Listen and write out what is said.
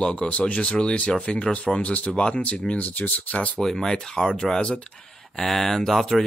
Logo. So just release your fingers from these two buttons. It means that you successfully made hard reset. And after